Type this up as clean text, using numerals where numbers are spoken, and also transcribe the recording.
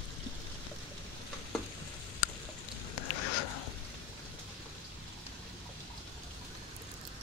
So.